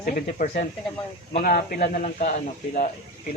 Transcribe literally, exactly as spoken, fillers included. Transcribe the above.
seventy percent. Mga pila na lang ka ano, pila pila.